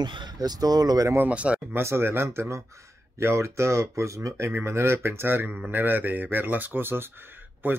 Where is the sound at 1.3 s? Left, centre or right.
Centre.